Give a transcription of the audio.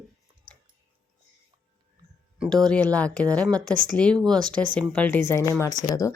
ಡೋರಿ ಎಲ್ಲ ಹಾಕಿದ್ದಾರೆ. ಮತ್ತು ಸ್ಲೀವ್ಗೂ ಅಷ್ಟೇ ಸಿಂಪಲ್ ಡಿಸೈನೇ ಮಾಡಿಸಿರೋದು.